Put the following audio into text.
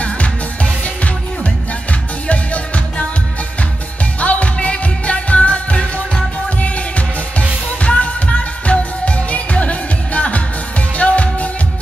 고생문이 활짝 열렸구나. 아우배 붙잡아 들고 나보니 수박 맞던 인연이가.